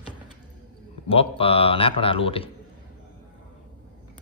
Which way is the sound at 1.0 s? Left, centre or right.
Centre.